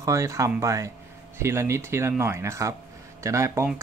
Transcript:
ค่อยๆทำไปทีละนิดทีละหน่อยนะครับ จะได้ป้อง